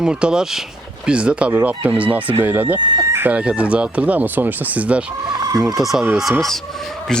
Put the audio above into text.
Yumurtalar bizde tabi Rabbimiz nasip eyledi. Bereketinizi artırdı ama sonuçta sizler yumurta salıyorsunuz. Güzel.